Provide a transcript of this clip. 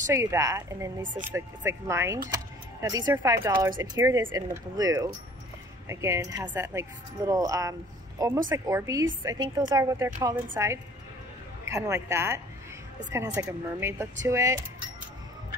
Show you that. And then this is it's like lined. Now these are $5, and here it is in the blue. Again, has that like little, almost like Orbeez. I think those are what they're called inside. Kind of like that. This kind of has like a mermaid look to it.